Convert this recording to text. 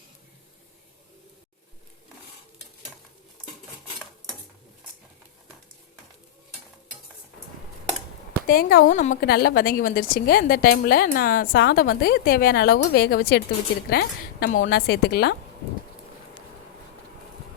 தேங்காவும் நமக்கு நல்லா வதங்கி வந்துருச்சுங்க. இந்த டைமில் நான் சாதம் வந்து தேவையான அளவு வேக வச்சு எடுத்து வச்சுருக்கிறேன். நம்ம ஒன்றா சேர்த்துக்கலாம்.